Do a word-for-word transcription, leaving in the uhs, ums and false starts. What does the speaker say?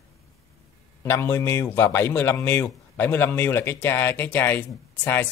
năm mươi mi li lít và bảy mươi lăm mi li lít. bảy mươi lăm mi li lít là cái chai cái chai size.